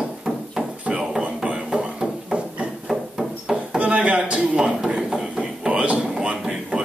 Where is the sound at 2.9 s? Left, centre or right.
Centre.